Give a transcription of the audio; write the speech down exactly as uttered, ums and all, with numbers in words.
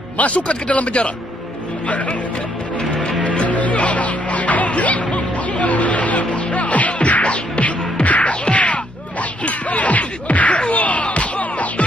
Masukkan ke dalam penjara.